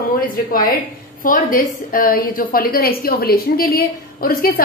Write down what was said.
Hormone is required for this, ये जो follicle है इसकी ओवुलेशन के लिए, और उसके।